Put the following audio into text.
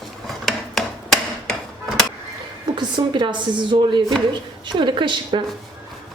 Bu kısım biraz sizi zorlayabilir. Şöyle kaşıkla.